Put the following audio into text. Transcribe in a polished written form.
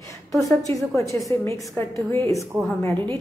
तो सब चीज़ों को अच्छे से मिक्स करते हुए इसको हम मैरिनेट।